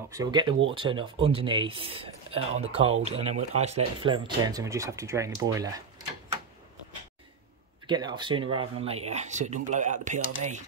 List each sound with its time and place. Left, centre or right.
0.1 s speech: centre
7.8 s speech: centre